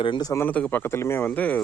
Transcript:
ரெண்டு சந்தனத்துக்கு பக்கத்துலையுமே வந்து